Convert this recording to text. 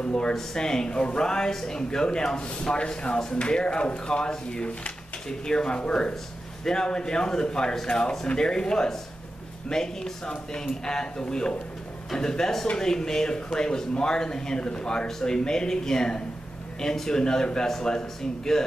The Lord, saying, "Arise and go down to the potter's house, and there I will cause you to hear my words." Then I went down to the potter's house, and there he was, making something at the wheel. And the vessel that he made of clay was marred in the hand of the potter, so he made it again into another vessel as it seemed good.